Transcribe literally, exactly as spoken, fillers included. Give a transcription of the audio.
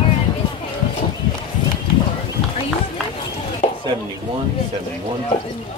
Seventy-one, seventy-one.